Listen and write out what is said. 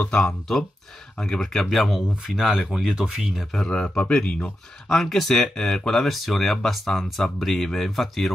Tanto, anche perché abbiamo un finale con lieto fine per Paperino, anche se quella versione è abbastanza breve. Infatti ero